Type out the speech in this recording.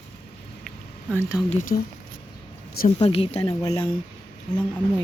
Ang tawag dito? Sampagita na walang amoy.